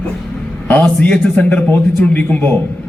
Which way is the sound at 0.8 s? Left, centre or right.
Centre.